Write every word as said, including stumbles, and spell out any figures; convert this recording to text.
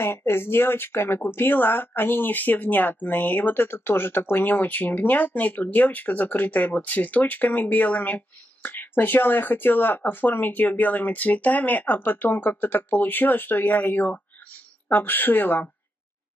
С девочками купила, они не все внятные. И вот это тоже такой не очень внятный. Тут девочка закрытая вот цветочками белыми. Сначала я хотела оформить ее белыми цветами, а потом как-то так получилось, что я ее обшила.